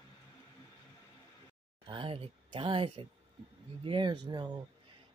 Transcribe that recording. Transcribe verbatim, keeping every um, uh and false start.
I, guys, there's no.